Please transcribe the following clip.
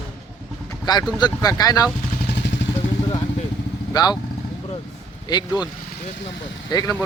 काय तुमचं काय नाव? रवींद्र हांडे. गाव? उमरज. 1 2. एक नंबर. एक नंबर.